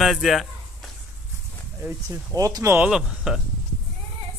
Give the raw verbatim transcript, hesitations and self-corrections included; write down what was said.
Ya. Ot mu oğlum?